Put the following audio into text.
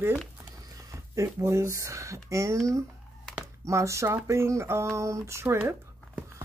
It was in my shopping trip.